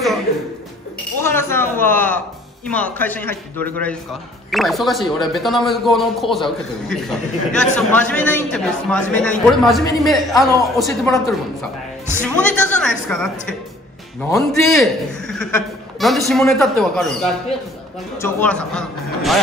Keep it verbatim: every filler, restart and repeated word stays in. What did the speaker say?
小原さんは今会社に入ってどれぐらいですか？今忙しい。俺ベトナム語の講座受けてるもんさ。いや、ちょっと真面目なインタビューです。真面目なインタビュー。俺真面目にめあの教えてもらってるもんさ。下ネタじゃないですか、だって。なんでなんで下ネタってわかるの？ちょ、小原さん、あの。